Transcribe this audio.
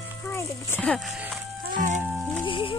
Hi, hi.